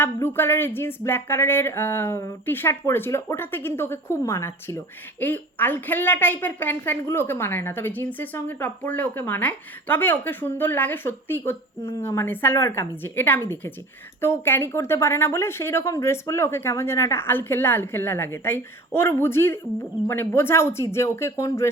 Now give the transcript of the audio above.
Blue কালারের jeans, black কালারের T shirt পরেছিল, ওটাতে কিন্তু ওকে খুব মানাচ্ছিল। এই আলখেল্লা টাইপের প্যান্ট ফ্যানগুলো ওকে মানায় না, তবে জিন্সের সঙ্গে টপ পরলে ওকে মানায়। তবে ওকে সুন্দর লাগে সত্যিই, মানে সালোয়ার কামিজে, এটা আমি দেখেছি। তো ক্যারি করতে পারে না বলে সেই রকম ড্রেস পরলে ওকে কেমন যেন একটা আলখেল্লা আলখেল্লা লাগে। তাই ওর বুঝি মানে বোঝা উচিত যে ওকে কোন ড্রেস।